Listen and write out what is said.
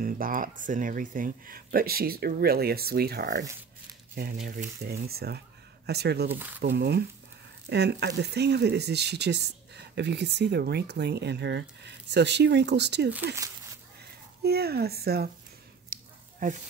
Box and everything. But she's really a sweetheart and everything. So that's her little boom boom. And the thing of it is she just, if you can see the wrinkling in her, so she wrinkles too. Yeah, so I